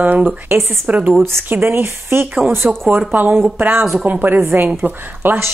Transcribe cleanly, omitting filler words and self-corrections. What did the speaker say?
Esses produtos que danificam o seu corpo a longo prazo, como por exemplo,